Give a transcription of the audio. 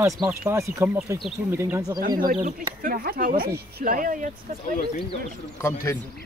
Es macht Spaß, die kommen auf dich dazu, mit denen kannst du reden. Haben wir heute wirklich 5000 Flyer jetzt verteilt? Kommt hin.